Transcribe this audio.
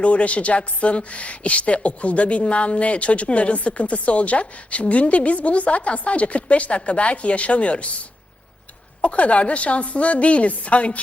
Uğraşacaksın, işte okulda bilmem ne, çocukların sıkıntısı olacak. Şimdi günde biz bunu zaten sadece 45 dakika belki yaşamıyoruz. O kadar da şanslı değiliz sanki.